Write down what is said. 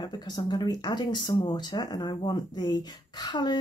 Because I'm going to be adding some water and I want the colours.